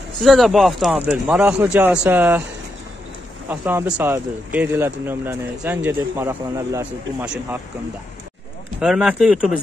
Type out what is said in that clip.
Sizə də bu avtomobil maraqlı gəlsə, avtomobil sahibi qeyd elədi nömrəni, zəng edib maraqlana bilərsiniz bu maşın haqqında. Hörmətli YouTube.